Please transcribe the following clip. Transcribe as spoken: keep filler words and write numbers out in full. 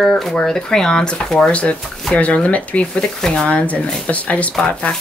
Were the crayons, of course. There's our limit three for the crayons, and I just, I just bought back.